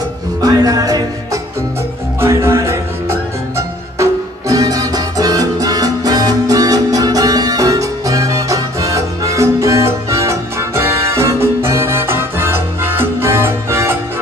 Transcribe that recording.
Bailaré, bailaré.